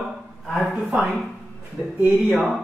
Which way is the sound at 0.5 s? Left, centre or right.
Centre.